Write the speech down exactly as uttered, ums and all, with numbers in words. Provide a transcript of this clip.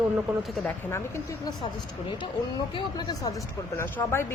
অন্য কোনো থেকে দেখেন। আমি কিন্তু এগুলো সাজেস্ট করি, এটা অন্য কেউ আপনাকে সাজেস্ট করবে না, সবাই।